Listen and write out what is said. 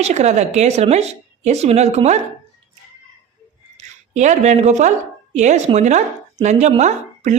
ನಿರ್ದೇಶಕರಾದ KS Ramesh, S Vinod Kumar, AR Venugopal, AS Manjunath, Nanjamma.